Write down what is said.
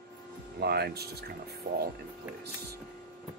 Lines just kind of fall in place.